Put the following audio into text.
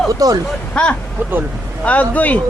Putol. Ha? Putol. Agoy.